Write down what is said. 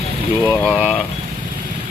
જો આ.